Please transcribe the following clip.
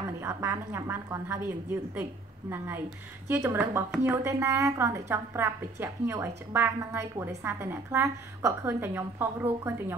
មនីអត់បានទេញ៉ាំបានគ្រាន់ថាវាយឺតបន្តិចហ្នឹងហើយជាជំរើសរបស់ភ្ញៀវទេណាគ្រាន់តែចង់ប្រាប់បញ្ជាក់ភ្ញៀវឲ្យច្បាស់ហ្នឹងហើយព្រោះដោយសារតែអ្នកខ្លះក៏ឃើញតែខ្ញុំផុសរូបឃើញតែខ្ញុំ។